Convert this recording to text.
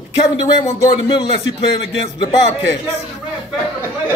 Kevin Durant won't go in the middle unless he's playing against the Bobcats.